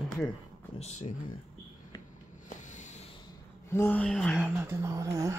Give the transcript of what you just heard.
Here, let's see here. No, you don't have nothing over there.